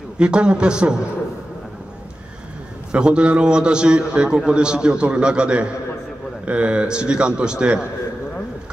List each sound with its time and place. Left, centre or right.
0.2 s a man's voice: centre
2.9 s a man's voice: centre